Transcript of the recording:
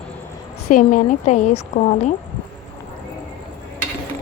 సేమియాని fry చేసుకోవాలి.